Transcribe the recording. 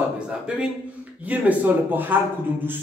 بزنم. ببین، یه مثال با هر کدوم دوست.